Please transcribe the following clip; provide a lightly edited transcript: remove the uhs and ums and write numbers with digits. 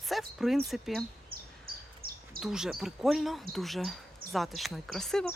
Це, в принципі, дуже прикольно, дуже затишно і красиво.